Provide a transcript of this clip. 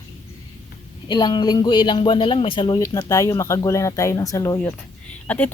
Ilang linggo, ilang buwan na lang may saluyot na tayo, makagulay na tayo ng saluyot. At ito